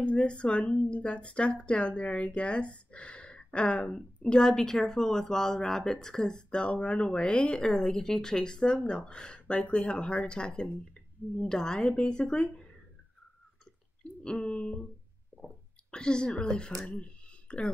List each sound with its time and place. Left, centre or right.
0.0 s speech: left
7.7 s a woman's voice: centre
14.2 s speech: left
15.3 s a sound: right
15.9 s speech: left